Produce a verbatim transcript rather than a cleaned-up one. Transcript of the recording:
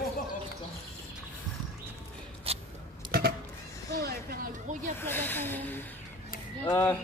On va faire un gros gap là-bas quand même. Euh.